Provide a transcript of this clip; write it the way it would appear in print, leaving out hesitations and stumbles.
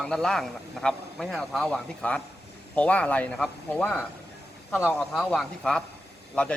างด้านล่างนะครับ ไม่ให้เอาเท้าวางที่คลัตช์เพราะว่าอะไรนะครับ เพราะว่า ถ้าเราเอาเท้าวางที่คลัตช์เราจะ